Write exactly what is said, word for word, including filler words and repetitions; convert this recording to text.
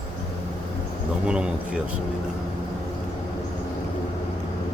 너무너무 귀엽습니다.